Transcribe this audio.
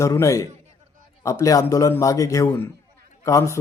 धरू नये. आपले आंदोलन मागे घेऊन काम.